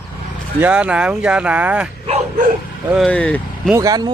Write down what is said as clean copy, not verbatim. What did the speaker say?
อย่าหนา มึงอย่าหนา เอ้ย หมู่กัน